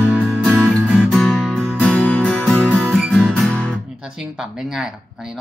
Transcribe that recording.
นี่ถ้าชิ่งต่ำเล่นง่ายครับอันนี้